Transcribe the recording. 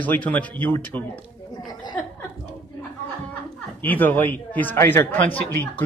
Way too much YouTube. Either way, his eyes are constantly